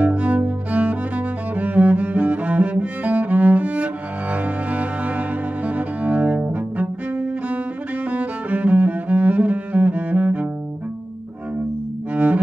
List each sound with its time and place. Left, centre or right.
0.0 s music: right
0.4 s cello: right
12.1 s cello: right